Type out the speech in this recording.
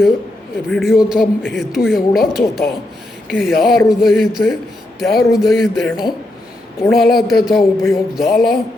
व्हिडिओचा हेतू एवढाच होता की या हृदयीचे त्या हृदयी देणं, कोणाला त्याचा उपयोग झाला.